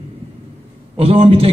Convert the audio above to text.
O zaman bir tek